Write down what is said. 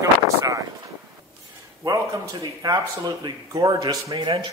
Go inside. Welcome to the absolutely gorgeous main entrance.